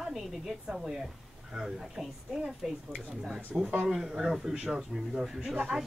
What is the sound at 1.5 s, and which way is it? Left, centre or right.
Speech, centre.